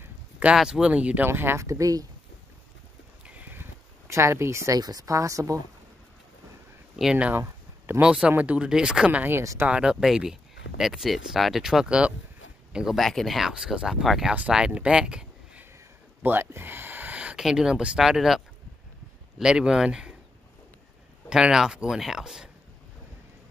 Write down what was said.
God's willing, you don't have to be. Try to be safe as possible. You know, the most I'm going to do to this, come out here and start up, baby. That's it. Start the truck up and go back in the house, because I park outside in the back. But can't do nothing but start it up, let it run, turn it off, go in the house.